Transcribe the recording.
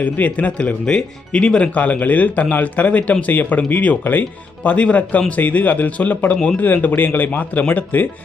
இன்றைய தினத்திலிருந்து இனிவரும் காலங்களில் தன்னால் தரவேற்றம் செய்யப்படும் வீடியோக்களை பதிவிறக்கம் செய்து அதில் சொல்லப்படும் ஒன்றிரண்டு விடயங்களை மாத்திரம் எடுத்து